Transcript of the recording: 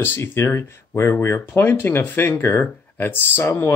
Theory, where we are pointing a finger at someone.